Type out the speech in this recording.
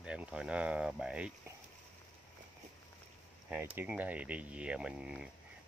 Để thôi nó bể. Hai trứng đó thì đi về mình.